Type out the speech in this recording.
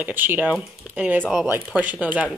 Like a Cheeto. Anyways, I'll like portion those out.